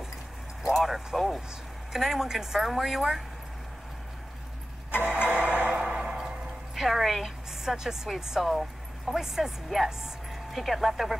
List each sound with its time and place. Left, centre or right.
0.7 s a sound: centre
1.9 s a woman's voice: centre
4.9 s vehicle: left
5.3 s music: right
6.7 s a woman's voice: centre
9.8 s music: centre
10.6 s a woman's voice: centre